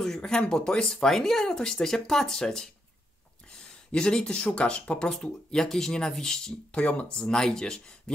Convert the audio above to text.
Z uśmiechem, bo to jest fajne, ja na to chcę się patrzeć. Jeżeli ty szukasz po prostu jakiejś nienawiści, to ją znajdziesz.